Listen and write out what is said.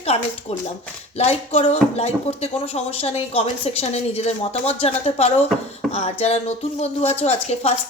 Connect করলাম। Like করো, like করতে কোনো সমস্যা নেই, কমেন্ট সেকশানে নিজেদের মতামত জানাতে পারো। আর যারা নতুন বন্ধু আছো, আজকে ফার্স্ট।